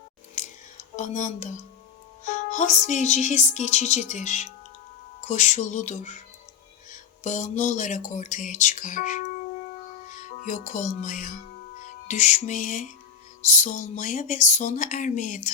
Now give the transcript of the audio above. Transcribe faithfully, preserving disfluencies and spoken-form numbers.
Ananda, haz verici his geçicidir, koşulludur, bağımlı olarak ortaya çıkar. Yok olmaya, düşmeye, solmaya ve sona ermeye.